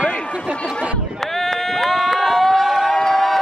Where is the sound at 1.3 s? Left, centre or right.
Centre.